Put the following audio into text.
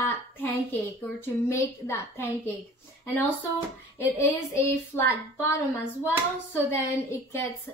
Pancake or to make that pancake. And also it is a flat bottom as well, so then it gets